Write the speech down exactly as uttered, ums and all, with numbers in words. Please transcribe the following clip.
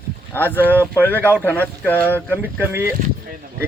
आज अ, पळवे गावठाणात क- कमीत कमी.